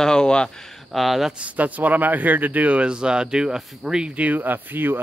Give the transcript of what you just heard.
So that's what I'm out here to do, is redo a few